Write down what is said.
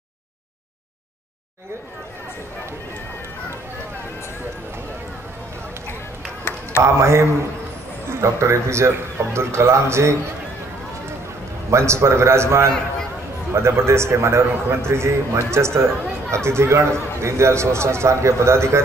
महामहिम doctor APJ Abdul Kalam जी, मंच पर विराजमान मध्य प्रदेश के माननीय मुख्यमंत्री जी, मंचस्थ अतिथिगण, दीनदयाल शोध संस्थान के पदाधिकारी।